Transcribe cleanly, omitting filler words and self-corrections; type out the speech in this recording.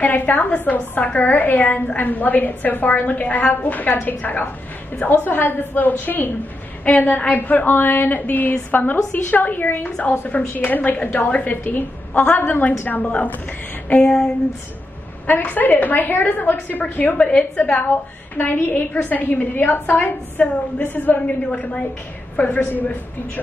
And I found this little sucker and I'm loving it so far. And look, I have, oh, I gotta take the tag off. It also has this little chain. And then I put on these fun little seashell earrings, also from Shein, like $1.50. I'll have them linked down below. And I'm excited. My hair doesn't look super cute, but it's about 98% humidity outside. So this is what I'm gonna be looking like for the foreseeable future.